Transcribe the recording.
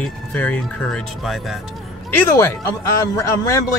Very encouraged by that. Either way, I'm rambling.